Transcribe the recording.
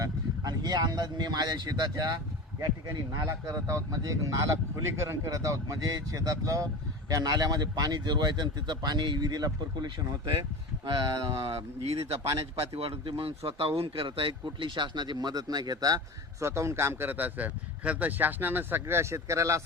आणि हे अंदाज मी माझ्या शेताच्या या ठिकाणी नाला करत आहोत, म्हणजे एक नाला खोलीकरण करत आहोत. म्हणजे शेतातलं या नाल्यामध्ये पाणी जिरवायचं आणि तिचं पाणी विहिरीला पर्क्युलेशन होतं आहे, विहिरीचा पाण्याची पातळी वाढते, म्हणून स्वतःहून करत आहे, कुठली शासनाची मदत न घेता स्वतःहून काम करत असतं. खरं तर शासनानं सगळ्या शेतकऱ्याला.